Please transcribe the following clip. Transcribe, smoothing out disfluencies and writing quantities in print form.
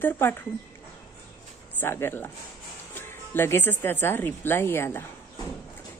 तर पाठवून सागरला. लगेचच त्याचा रिप्लाय आला.